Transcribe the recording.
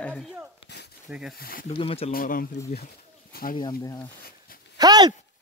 ऐसे देख ऐसे रुक जा, मैं चल रहा हूँ आराम से, रुक जा, आगे जान दे। हाँ हेल्प।